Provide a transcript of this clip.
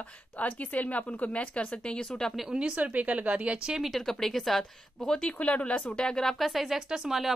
तो आज की सेल में आप उनको मैच कर सकते हैं। ये सूट आपने 1900 रुपए का लगा दिया 6 मीटर कपड़े के साथ, बहुत ही खुला डुला सूट है। अगर आपका size extra small है।